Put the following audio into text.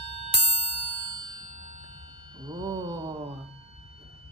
Ooh.